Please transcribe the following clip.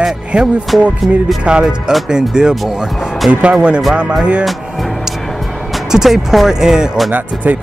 At Henry Ford Community College up in Dearborn. And you're probably wondering why I'm out here. To take part in, or not to take